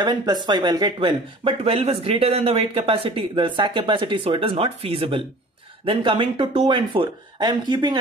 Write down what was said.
7 plus 5, I'll get 12. But 12 is greater than the weight capacity, the sack capacity, so it is not feasible. Then coming to 2 and 4, I am keeping